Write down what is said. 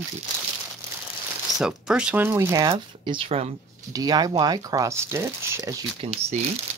So first one we have is from DIY Cross Stitch, as you can see.